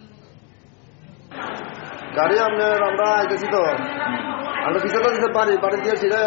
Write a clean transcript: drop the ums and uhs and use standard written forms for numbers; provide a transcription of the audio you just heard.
গাড়ি আপনার আমরা আইতেছি তো, আমরা পিছনে দিতে পারি, বাড়ি দিয়ে সেটা।